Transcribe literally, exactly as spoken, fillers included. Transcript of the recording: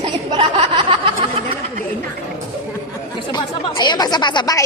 Kasaba-saba. Ayaw, magsaba-saba.